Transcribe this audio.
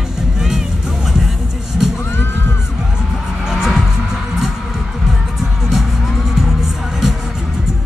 너와 나는.